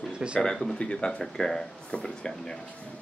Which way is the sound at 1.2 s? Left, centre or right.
Centre.